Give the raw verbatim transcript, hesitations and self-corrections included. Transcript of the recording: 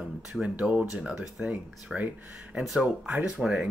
To indulge in other things, right? And so I just want to